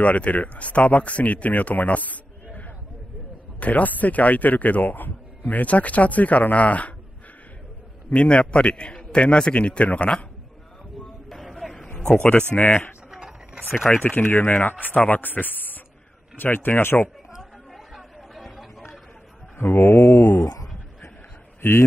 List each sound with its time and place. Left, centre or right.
0.0 s speech: left
3.5 s speech: left
8.1 s speech: centre
11.2 s vehicle: centre
12.2 s speech: left
13.9 s speech: left
17.4 s chatter: centre
19.6 s speech: left
19.9 s speech: left
21.5 s a man's voice: left